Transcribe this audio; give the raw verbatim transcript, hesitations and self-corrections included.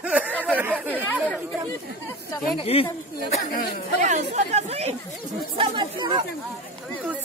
चमकी।